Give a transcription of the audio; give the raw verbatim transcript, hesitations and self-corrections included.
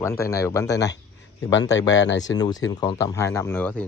Bánh tay này và bánh tay này. Thì bánh tay ba này sẽ nuôi thêm còn tầm hai năm nữa thì.